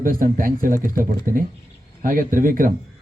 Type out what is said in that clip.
Best and thanks ಹೇಳೋಕ್ಕೆ ಇಷ್ಟಪಡ್ತೀನಿ. ಹಾಗೆ ತ್ರಿವಿಕ್ರಮ್.